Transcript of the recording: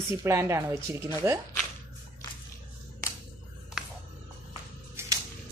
C plant ആണ് വെച്ചിരിക്കുന്നത്.